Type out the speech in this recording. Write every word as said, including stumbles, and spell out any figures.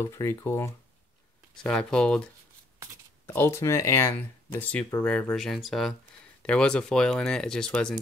Pretty cool. So I pulled the ultimate and the super rare version. So there was a foil in it, it just wasn't.